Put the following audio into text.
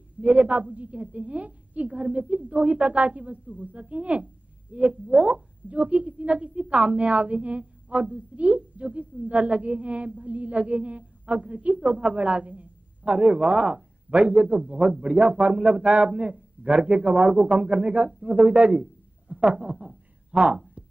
मेरे बाबूजी कहते हैं कि घर में सिर्फ दो ही प्रकार की वस्तु हो सके हैं, एक वो जो कि किसी न किसी काम में आवे हैं और दूसरी जो कि सुंदर लगे हैं, भली लगे हैं और घर की शोभा बढ़ावे हैं। अरे वाह भाई, ये तो बहुत बढ़िया फार्मूला बताया आपने घर के कबाड़ को कम करने का। क्यों सविता जी? हाँ।